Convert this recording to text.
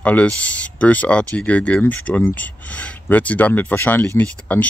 Alles Bösartige geimpft und werde sie damit wahrscheinlich nicht anstecken.